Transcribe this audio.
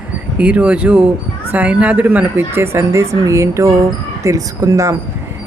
ఈరోజు సాయినాథుడు మనకు ఇచ్చే సందేశం ఏంటో తెలుసుకుందాం.